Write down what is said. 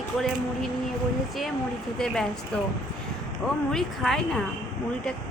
করে মুড়ি নিয়ে বসেছে, মুড়ি খেতে ব্যস্ত। ও মুড়ি খায় না, মুড়িটা।